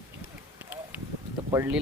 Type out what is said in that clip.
तर पडली.